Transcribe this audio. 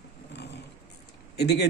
এদিকে।